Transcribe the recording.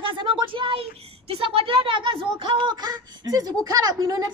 Akazi amangoti ayi, tisakwatirane akazi okhaokha, sizikukhala bwino.